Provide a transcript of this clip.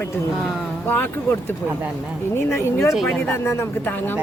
പറ്റുന്നില്ല. വാക്ക് കൊടുത്തു പോയി. ഇനിയൊരു പണി തന്നാൽ നമുക്ക് താങ്ങാൻ.